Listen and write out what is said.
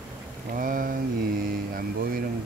왕이 안 보이는.